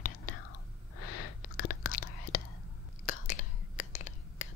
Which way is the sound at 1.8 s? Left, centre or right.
Left.